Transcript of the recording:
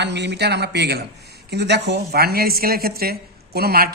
Millimetre আমরা পেয়ে গেলাম। কিন্তু দেখো, ভার্নিয়ার স্কেলের ক্ষেত্রে কোনো মার্কিং।